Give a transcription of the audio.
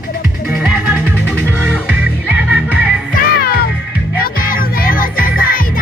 Me leva pro futuro, me leva coração. Eu quero ver você sair.